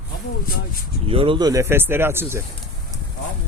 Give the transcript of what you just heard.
Ama o daha küçük. Yoruldu, nefesleri açılacak. Tamam.